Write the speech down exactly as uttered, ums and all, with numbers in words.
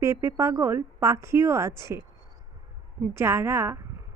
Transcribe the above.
পেঁপে পাগল পাখিও আছে, যারা।